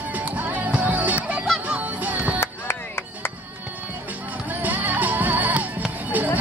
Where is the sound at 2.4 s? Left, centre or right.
Left.